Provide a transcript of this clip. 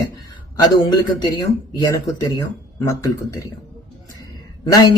அது உங்களுக்கும் தெரியும், எனக்கும் தெரியும், மக்களுக்கும் தெரியும். நான்.